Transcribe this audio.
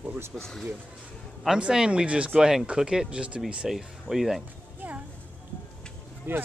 What we're supposed to do. I'm saying we just go ahead and cook it just to be safe. What do you think? Yeah. Yeah.